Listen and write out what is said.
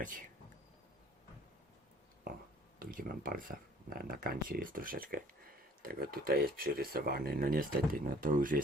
O, tu gdzie mam palca, na kancie jest troszeczkę tego tutaj jest przyrysowany. No niestety, no to już jest.